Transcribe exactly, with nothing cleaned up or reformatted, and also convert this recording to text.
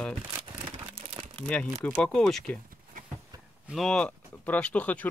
Мягенькой упаковочке. Но про что хочу.